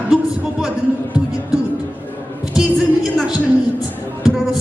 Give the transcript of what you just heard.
Дух свободи нуртує тут. В тій землі наша міць.